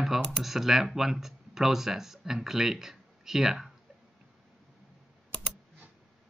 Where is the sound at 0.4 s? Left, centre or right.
Centre.